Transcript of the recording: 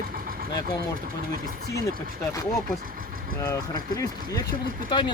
На якому можете подивитись ціни, почитати опис, характеристики. Якщо будуть питання,